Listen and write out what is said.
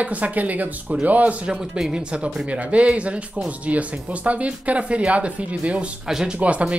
Isso aqui é Liga dos Curiosos, seja muito bem-vindo se é a tua primeira vez. A gente ficou uns dias sem postar vídeo, porque era feriado, é filho de Deus. A gente gosta também.